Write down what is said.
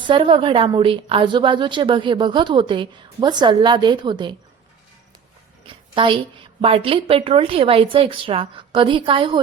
सर्व घडामोडी आजूबाजूचे बघे बघत होते व सल्ला देत होते. ताई, बाटलीत पेट्रोल ठेवायचं एक्स्ट्रा, कधी काय होईल.